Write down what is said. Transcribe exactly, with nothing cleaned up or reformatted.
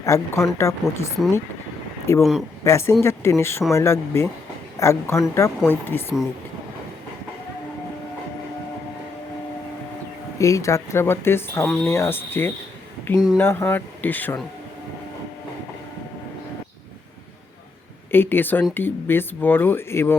এক ঘন্টা পঁচিশ মিনিট এবং প্যাসেঞ্জার ট্রেনের সময় লাগবে এক ঘন্টা পঁয়ত্রিশ মিনিট। এই যাত্রাপথের সামনে আসছে কীর্ণাহার স্টেশন। এই স্টেশনটি বেশ বড় এবং।